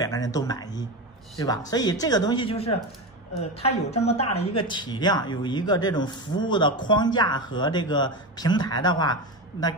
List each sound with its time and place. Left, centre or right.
0.0 s speech: centre